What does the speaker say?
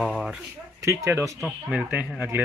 और ठीक है दोस्तों, मिलते हैं अगले।